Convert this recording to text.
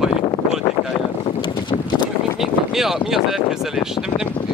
Politikáját. Mi az elképzelés? Nem.